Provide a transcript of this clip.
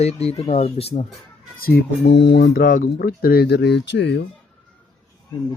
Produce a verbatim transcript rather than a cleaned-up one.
Dito na harvest na. Sipag mo ng dragon fruit, dire-diretso eh. Oh.